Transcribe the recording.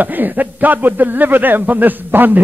that God would deliver them from this bondage.